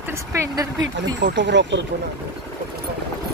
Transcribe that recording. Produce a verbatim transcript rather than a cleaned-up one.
तर स्प्लेंडर आणि भेटते. फोटोग्राफर पण आले.